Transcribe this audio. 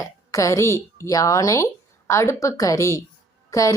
கரி யானை, அடுப்புக்கரி. கரி.